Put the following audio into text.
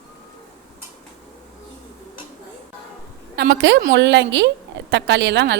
நமக்கு முள்ளங்கி தக்காளி எல்லாம் நல்லா.